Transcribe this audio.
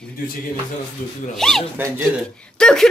Video çeken insan nasıl dökülür ama, değil mi? Bence de. Dökül.